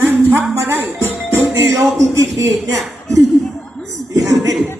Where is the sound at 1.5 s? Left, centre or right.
Right.